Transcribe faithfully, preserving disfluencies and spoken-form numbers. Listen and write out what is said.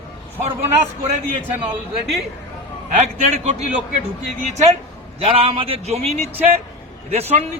সর্বনাশ করে দিয়েছেন অলরেডি। এক দেড় কোটি লোককে ঢুকিয়ে দিয়েছেন, যারা আমাদের জমি নিচ্ছে, রেশন।